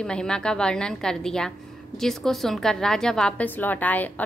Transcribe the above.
महिमा का वर्णन कर दिया, जिसको सुनकर राजा वापस लौट आए। और।